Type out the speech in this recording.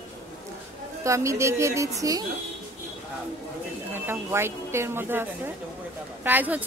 তো আমি দেখিয়ে দিচ্ছি, এটা হোয়াইটের মধ্যে আছে। প্রাইস হচ্ছে।